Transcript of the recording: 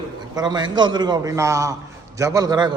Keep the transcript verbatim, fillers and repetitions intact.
இப்போ நம்ம எங்கே வந்திருக்கோம் அப்படின்னா ஜபல் கராக்.